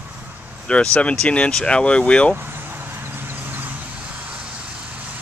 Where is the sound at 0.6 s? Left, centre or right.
Left.